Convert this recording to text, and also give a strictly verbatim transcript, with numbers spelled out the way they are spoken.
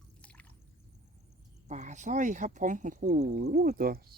ปลาสร้อยครับผมโอ้โหตัว